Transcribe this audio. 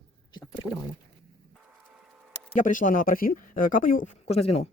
Чисто. Одягаємо. Я перейшла на парафін, капаю в кожне звено.